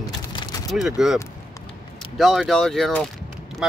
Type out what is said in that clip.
These are good. Dollar General. My